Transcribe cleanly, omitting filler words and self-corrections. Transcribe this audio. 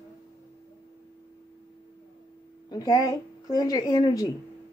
Okay? Cleanse your energy.